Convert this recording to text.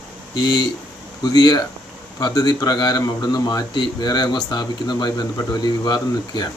ഈ പുതിയ പദ്ധതി പ്രകാരം അവിടുന്ന് മാറ്റി വേറെ അങ്ങ് സ്ഥാപിക്കുന്നതുമായി ബന്ധപ്പെട്ട് വലിയ വിവാദം നിൽക്കുകയാണ്.